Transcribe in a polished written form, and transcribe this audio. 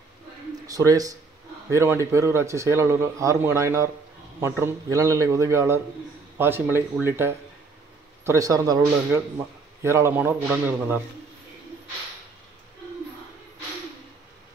சுரேஷ், வீரபாண்டி பேரூராட்சி செயல் அலுவலர் ஆறுமுக நாயனார் மற்றும் இளநிலை உதவியாளர் வாசிமலை உள்ளிட்ட துறை சார்ந்த அலுவலர்கள் ஏராளமானோர் உடனிருந்தனர்.